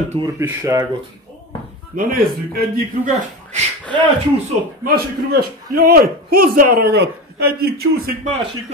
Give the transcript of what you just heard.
Turpisságot. Na nézzük, egyik rugás, elcsúszott, másik rugás, jaj, hozzáragadt, egyik csúszik, másik.